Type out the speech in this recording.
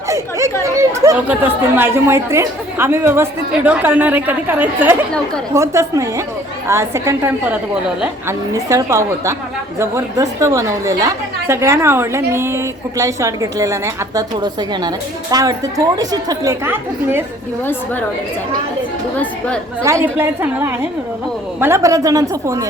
एक मिनिट. ओळखत असतील माझी मैत्रीण. आम्ही व्यवस्थित व्हिडिओ करणार आहे. कधी करायचं आहे? लवकर. होतच नाही आहे. सेकंड टाइम परत बोलवलं आहे आणि मिसळ पाव होता, जबरदस्त बनवलेला, सगळ्यांना आवडलं. मी कुठलाही शॉट घेतलेला नाही, आता थोडंसं घेणार आहे. काय वाटतं, थोडीशी थकले का? थकलीस? दिवसभर ऑर्डर चालू होता, दिवसभर. काय रिप्लाय चांगला आहे व्हिडिओला? मला बऱ्याच जणांचा फोन.